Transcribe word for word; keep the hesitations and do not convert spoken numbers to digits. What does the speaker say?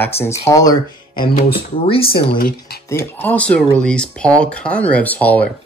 Jackson's hauler, and most recently, they also released Paul Conrev's hauler.